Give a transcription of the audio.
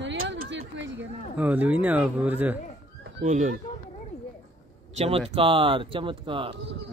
ओ Louis ना पूर्ज। चमत्कार चमत्कार।